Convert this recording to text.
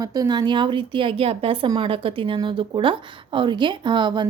ಮತ್ತು ನಾನು ಯಾವ ರೀತಿಯಾಗಿ ಅಭ್ಯಾಸ ಮಾಡಕತ್ತೀನಿ ಅನ್ನೋದು ಕೂಡ ಅವ್ರಿಗೆ ಒಂದು.